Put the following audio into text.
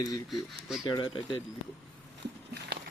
ഇരിക്കും. പറ്റിയ അവിടെ ടൈറ്റായിട്ടിരിക്കും.